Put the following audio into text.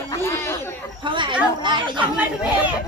เพราะว่าอายุหลายแล้วยังมี